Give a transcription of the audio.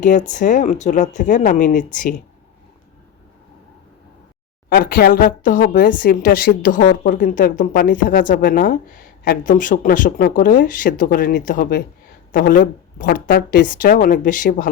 গিয়েছে, আমি চুলার থেকে নামিয়ে নিচ্ছি। আর খেয়াল রাখতে হবে, সিমটা সিদ্ধ হওয়ার পর কিন্তু একদম পানি থাকা যাবে না, একদম শুকনো শুকনো করে সেদ্ধ করে নিতে হবে, তাহলে ভর্তার টেস্টটা অনেক বেশি ভালো।